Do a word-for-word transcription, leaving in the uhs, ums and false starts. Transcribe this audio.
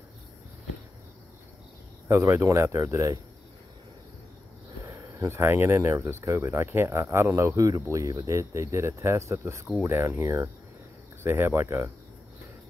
How's everybody doing out there today? Just hanging in there with this COVID. I can't, I, I don't know who to believe. They, they did a test at the school down here because they have like a